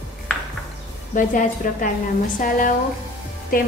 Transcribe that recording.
બધા જ પ્રકારના મસાલાઓ.